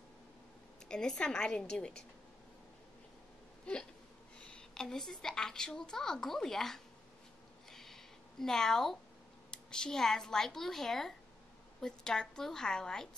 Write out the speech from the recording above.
And this time I didn't do it. And this is the actual doll, Ghoulia. Now, she has light blue hair with dark blue highlights.